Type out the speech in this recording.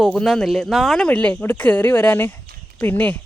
പോകുന്നതെന്നില്ലേ, നാണമില്ലേ ഇങ്ങോട്ട് കയറി വരാൻ? പിന്നെ.